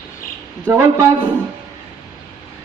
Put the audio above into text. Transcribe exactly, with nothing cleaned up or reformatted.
जवळपास.